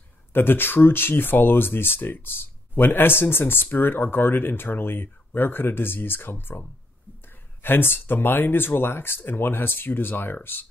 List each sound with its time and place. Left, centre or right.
0.3 s speech: left
7.6 s speech: left